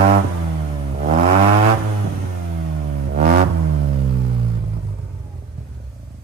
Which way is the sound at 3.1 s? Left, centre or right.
Right.